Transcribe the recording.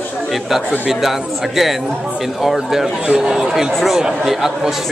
If that could be done again in order to improve the atmosphere.